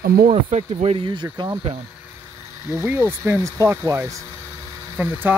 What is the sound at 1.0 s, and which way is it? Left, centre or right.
Speech, right.